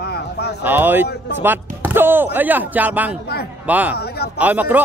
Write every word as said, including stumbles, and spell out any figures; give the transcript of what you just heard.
ឲ្យស្បាត់ចូលអីយ៉ាចាល់បាំងបាទឲ្យមកគ្រាប់។